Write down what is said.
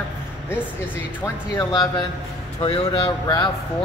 This is a 2011 Toyota RAV4.